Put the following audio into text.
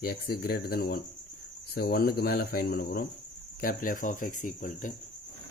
X greater than 1. So ஒன்றுக்கு மேலே fine பண்ண போகிறோம். Capital F of x equal to